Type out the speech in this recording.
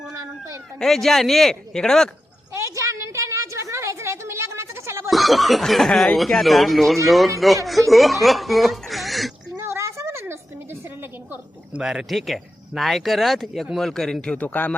आणून पैर पण. ए जानी, इकडे बघ. ए जाणून त्याने अजिबात म्हणायचं नाही. तुम्ही लग्नाचं कशाला बोलता? ऐक की आता. No, no, no, no. नवरा असं म्हणत नसतो, मी दुसरं लगीन करतो. बरं ठीक आहे, नाही करत, एक मोल करीन ठेवतो काम.